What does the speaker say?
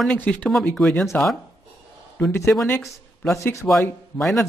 System of equations are 27x plus 6y minus.